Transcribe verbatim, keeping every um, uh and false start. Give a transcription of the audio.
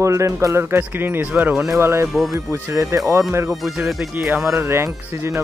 Golden colour का screen इस बार होने वाला है, वो भी पूछ रहे थे। और मेरे को पूछ रहे थे कि हमारा रैंक सीजन।